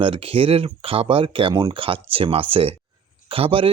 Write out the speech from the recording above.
ঘেরের খাবার কেমন খাচ্ছে মাছে। খাবারের।